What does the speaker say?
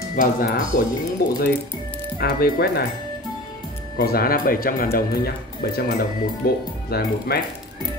Và giá của những bộ dây AV quét này có giá là 700.000 đồng thôi nhá, 700.000 đồng một bộ dài 1 mét.